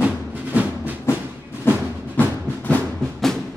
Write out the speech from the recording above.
(no speech)